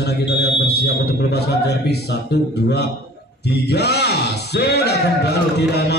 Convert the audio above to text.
Kita lihat bersiap untuk melepaskan servis 1, 2, 3. Sudah kembali tidak.